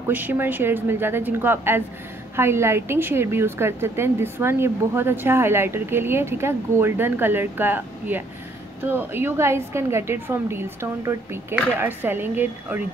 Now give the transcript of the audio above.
आपको shimmer shades मिल जाते हैं जिनको आप as highlighting shade भी यूज़ कर सकते हैं। This one ये बहुत अच्छा हाइलाइटर के लिए, ठीक है, गोल्डन कलर का ये है। तो you guys can get it from dealstone.pk, they are selling it.